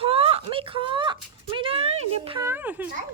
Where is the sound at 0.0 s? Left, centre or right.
Centre.